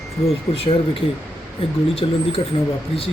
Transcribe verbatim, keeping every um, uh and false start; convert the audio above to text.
فیروزپور شہر وکھے اک گولی چلن دی گھٹنا واپری سی۔